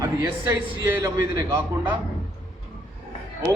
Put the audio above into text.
అది ఎస్ఐసిఐల మీదనే కాకుండా.